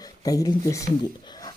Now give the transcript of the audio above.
తగిలించేసింది.